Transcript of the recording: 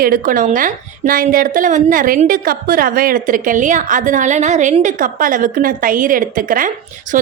எடுக்கணுங்க. நான் இந்த இடத்துல வந்து நான் 2 கப்பு ரவை எடுத்திருக்கேன் இல்லையா, அதனால நான் 2 கப் அளவுக்கு நான் தயிர் எடுத்துக்கிறேன். ஸோ